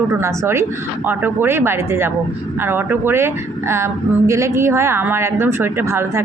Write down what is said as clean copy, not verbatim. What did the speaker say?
টোটো না, sorry, auto করেই বাড়িতে যাব। আর অটো করে গেলে কী হয়, আমার একদম শরীরটা ভালো থাকে।